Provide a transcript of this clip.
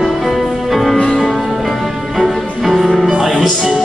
I was sitting.